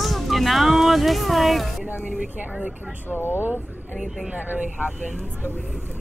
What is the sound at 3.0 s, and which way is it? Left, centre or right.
Speech, left.